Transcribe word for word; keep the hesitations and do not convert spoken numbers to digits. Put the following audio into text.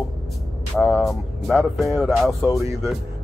Um, not a fan of the outsole either.